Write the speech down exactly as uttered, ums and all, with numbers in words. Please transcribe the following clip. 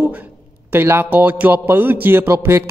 កីឡាករជ័រពៅជាប្រភេទ។